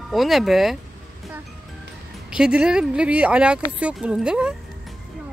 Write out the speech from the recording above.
O ne be? Kedilerin bile bir alakası yok bunun, değil mi?